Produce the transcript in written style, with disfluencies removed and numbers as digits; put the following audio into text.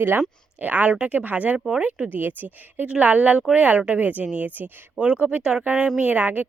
দিলাম। আলুটাকে ভাজার পরে একটু দিয়েছি, একটু লাল লাল করে আলুটা ভেজে নিয়েছি। ওলকপির তরকারি আমি এর আগে।